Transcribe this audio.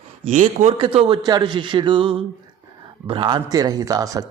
ఏ కోరికతో వచ్చాడు శిష్యుడు? భ్రాంతిరహిత.